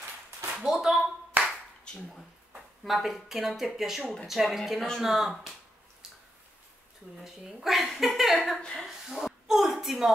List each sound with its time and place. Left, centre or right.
0.6 s speech: centre
1.4 s clapping: right
2.8 s speech: centre
6.0 s a sound: centre
7.2 s speech: centre
8.8 s a sound: centre